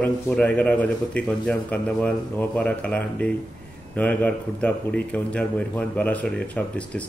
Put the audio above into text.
Nabarangpur, Rayagada, Gajapati, Ganjam, Kandhamal, Nuapada, Kalahandi, Nayagarh, Khurda, Puri, Keonjhar, Mayurbhanj, Balasore এসব district.